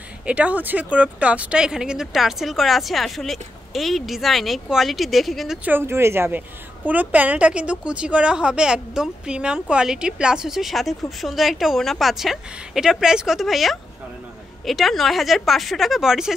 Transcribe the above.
এটা হচ্ছে ক্রপ টপসটা, এখানে কিন্তু টার্সেল করা আছে। আসলে এই ডিজাইন, এই কোয়ালিটি দেখে কিন্তু চোখ জুড়ে যাবে। পুরো প্যানেলটা কিন্তু কুচি করা হবে, একদম premium quality, plus হচ্ছে সাথে খুব সুন্দর একটা ওড়না পাচ্ছেন। এটার প্রাইস কত ভাইয়া? এটা 9500 টাকা, বডি সাইজ।